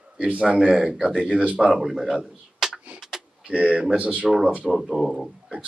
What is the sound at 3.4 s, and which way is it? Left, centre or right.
Speech, right.